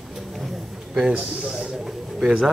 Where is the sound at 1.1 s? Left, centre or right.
Right.